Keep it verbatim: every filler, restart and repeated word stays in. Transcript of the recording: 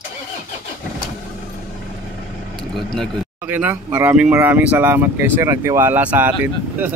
Good na good. Okay na. Maraming maraming salamat kay sir. Nagtiwala sa atin.